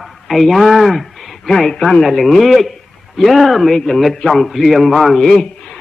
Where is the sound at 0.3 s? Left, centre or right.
Centre.